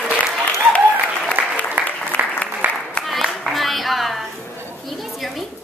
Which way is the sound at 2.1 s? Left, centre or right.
Left.